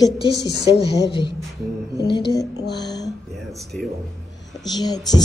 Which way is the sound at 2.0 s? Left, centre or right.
Centre.